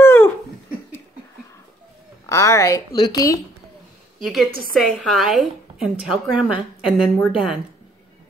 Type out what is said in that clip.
All right, Lukey, you get to say hi and tell Grandma, and then we're done.